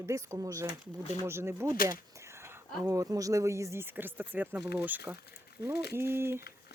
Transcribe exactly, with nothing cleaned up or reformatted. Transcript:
Диску, може буде, може не буде. От, можливо, її з'їсть крестоцвітна блошка. Ну і.